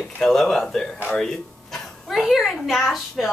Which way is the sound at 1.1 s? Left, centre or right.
Centre.